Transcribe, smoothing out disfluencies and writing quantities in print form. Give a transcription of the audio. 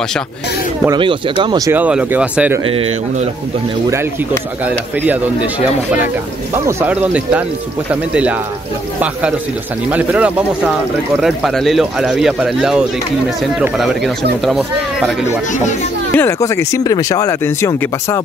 Allá. Bueno amigos, acá hemos llegado a lo que va a ser uno de los puntos neurálgicos acá de la feria, donde llegamos para acá. Vamos a ver dónde están supuestamente los pájaros y los animales, pero ahora vamos a recorrer paralelo a la vía para el lado de Quilmes Centro para ver qué nos encontramos, para qué lugar. Vamos. Una de las cosas que siempre me llamaba la atención, que pasaba